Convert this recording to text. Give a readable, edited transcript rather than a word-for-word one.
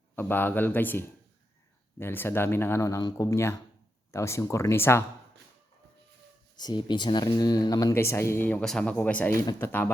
Mabagal guys eh. Dahil sa dami ng ano, ng kub niya. Tapos yung kornisa. Si pinsan na rin naman guys ay yung kasama ko guys ay nagtataba.